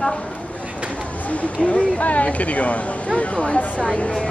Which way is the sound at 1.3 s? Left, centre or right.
Left.